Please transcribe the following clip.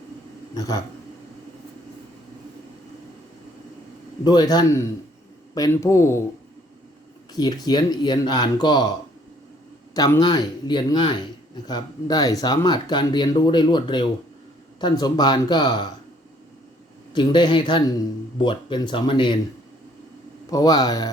นะครับ ด้วยท่านเป็นผู้ ขีดเขียนเอียนอ่านก็ จำง่ายเรียนง่ายนะครับ ได้สามารถการเรียนรู้ได้รวดเร็ว ท่านสมภารก็ จึงได้ให้ท่านบวชเป็นสามเณร เพราะว่า